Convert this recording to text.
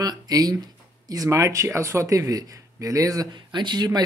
Em Smart a sua TV, beleza? Antes de mais